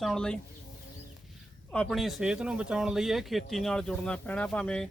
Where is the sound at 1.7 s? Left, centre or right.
Centre.